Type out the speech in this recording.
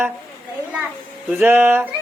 तुझं?